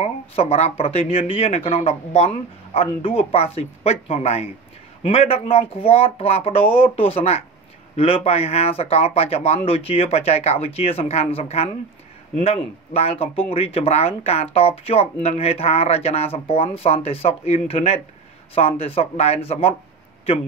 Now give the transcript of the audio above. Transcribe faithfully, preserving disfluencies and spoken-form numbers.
សម្រាប់ប្រទេសនានានៅក្នុងតំបន់ឥណ្ឌូប៉ាស៊ីហ្វិកផងដែរ។ មេដឹកនាំ Quad ផ្លាស់ប្ដូរទស្សនៈលើបញ្ហាសកលបច្ចុប្បន្ន ដូចជាបច្ចេកវិទ្យាសំខាន់សំខាន់និងដែលកំពុងរីកចម្រើន ការតភ្ជាប់និងហេដ្ឋារចនាសម្ព័ន្ធ សន្តិសុខអ៊ីនធឺណិត សន្តិសុខដែនសមុទ្រ។ ជំ